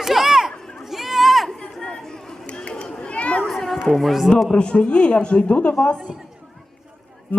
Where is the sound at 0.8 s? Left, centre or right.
Centre.